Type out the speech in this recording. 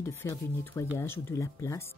De faire du nettoyage ou de la place.